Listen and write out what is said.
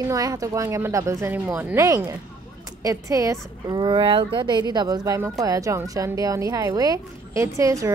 You know I have to go and get my doubles in the morning. It tastes real good. They the doubles by Macoya Junction there on the highway. It tastes